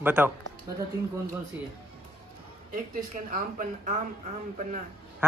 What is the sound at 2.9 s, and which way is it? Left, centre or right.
Speech, right.